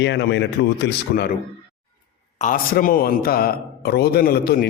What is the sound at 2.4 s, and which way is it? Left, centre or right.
A man's voice, left.